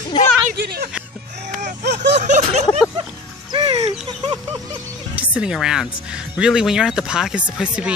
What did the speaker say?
No, I'm kidding. Just sitting around. Really, when you're at the park, it's supposed to be.